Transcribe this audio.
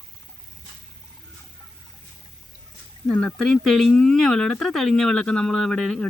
അത്രയും തെളിഞ്ഞ വെള്ളം. എത്ര തെളിഞ്ഞ വെള്ളമൊക്കെ നമ്മൾ ഇവിടെ.